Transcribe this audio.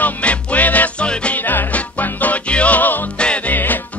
No me puedes olvidar cuando yo te dé.